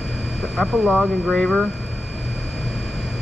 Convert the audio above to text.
The Epilogue engraver.